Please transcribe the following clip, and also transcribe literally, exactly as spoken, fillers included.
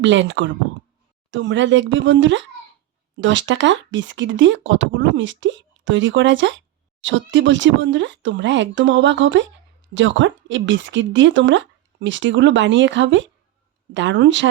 Blend করব। তোমরা দেখবে বন্ধুরা, দশ টাকার বিস্কিট দিয়ে কতগুলো মিষ্টি তৈরি করা যায়। সত্যি বলছি বন্ধুরা, তোমরা একদম অবাক হবে যখন এই বিস্কিট দিয়ে তোমরা মিষ্টিগুলো বানিয়ে খাবে। দারুণ স্বাদ।